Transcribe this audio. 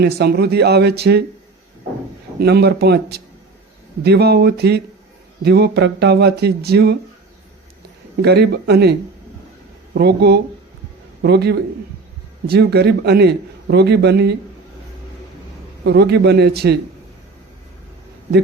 સમૃદ્ધિ આવે છે. નંબર 5, દીવો પ્રગટાવવાથી જીવ ગરીબ અને રોગી બને છે.